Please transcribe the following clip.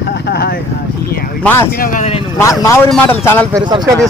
మా ఊరి మాటలు ఛానల్ పేరు, సబ్స్క్రైబ్.